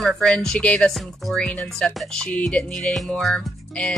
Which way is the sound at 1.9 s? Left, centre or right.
Centre.